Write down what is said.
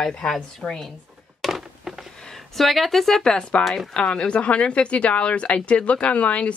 iPad screens. So I got this at Best Buy. It was $150. I did look online to